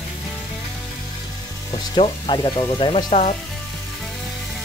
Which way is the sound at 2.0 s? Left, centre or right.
Left.